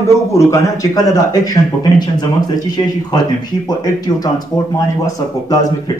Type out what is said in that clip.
به وګورو کنه چې کله دا action potential زموږ څخه چې شي ختم شي، په active transport باندې به sarcoplasmic.